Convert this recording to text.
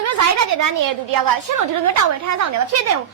မျိုးဇာတိတက်တန်းနေတဲ့သူတယောက်ကရှင့်လိုဒီလိုမျိုးတာဝန်ထမ်းဆောင်နေမဖြစ်သင့်ဘူး။